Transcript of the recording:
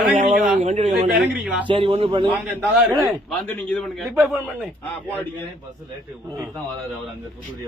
இறங்குறீங்களா? வண்டி எடுக்க இப்ப இறங்குறீங்களா? சரி, ஒண்ணு பண்ணு. வாங்க, இந்தாதான் இருக்கு. வந்து நீங்க இது பண்ணுங்க. இப்ப போன் பண்ணு. போன் அடிங்க. பஸ் லேட்டு, ஊட்டிக்கு தான் வராரு அவர் அங்க தூத்துக்குடி.